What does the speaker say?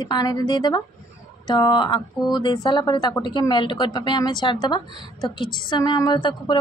ପାଣିରେ ଦେଇଦେବା। ତ ଆକୁ ଦେଇସାରିଲା ପରେ ତାକୁ ଟିକେ ମେଲ୍ଟ କରିବା ପାଇଁ ଆମେ ଛାଡ଼ିଦେବା। ତ କିଛି ସମୟ ଆମର ତାକୁ ପୁରା।